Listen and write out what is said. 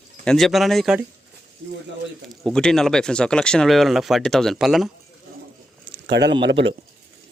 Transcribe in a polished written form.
ఎంత చెప్పినారు అనేది కాడి? 1.40 ఫ్రెండ్స్, 1,40,000, 40,000. పళ్ళను కడల మలుపులు.